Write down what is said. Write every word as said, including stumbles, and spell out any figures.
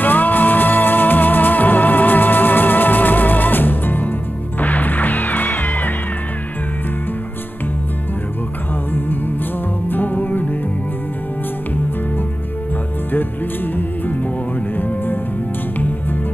There will come a morning, a deadly morning.